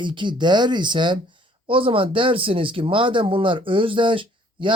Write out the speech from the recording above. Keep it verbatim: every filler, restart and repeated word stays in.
iki der isem o zaman dersiniz ki madem bunlar özdeş.